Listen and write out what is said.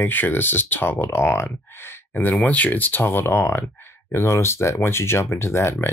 Make sure this is toggled on. And then once it's toggled on, you'll notice that once you jump into that menu,